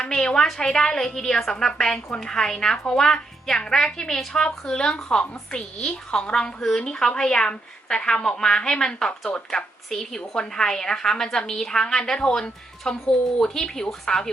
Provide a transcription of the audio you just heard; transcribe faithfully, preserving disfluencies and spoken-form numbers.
เมย์ว่าใช้ได้เลยทีเดียวสำหรับแบรนด์คนไทยนะ เพราะว่าอย่างแรกที่เมย์ชอบคือเรื่องของสีของรองพื้นที่เขาพยายามจะทำออกมาให้มันตอบโจทย์กับสีผิวคนไทยนะคะ มันจะมีทั้ง undertone ชมพูที่ผิวสาวผิว